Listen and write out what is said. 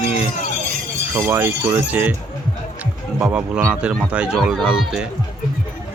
নিয়ে সবাই চলেছে বাবা ভোলানাথের মাথায় জল ঢালতে।